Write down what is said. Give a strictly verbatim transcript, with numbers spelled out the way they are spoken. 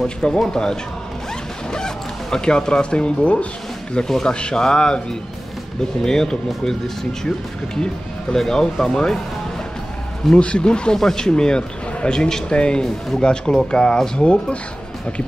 Pode ficar à vontade. Aqui atrás tem um bolso, se quiser colocar chave, documento, alguma coisa desse sentido, fica aqui, fica legal o tamanho. No segundo compartimento a gente tem lugar de colocar as roupas. Aqui.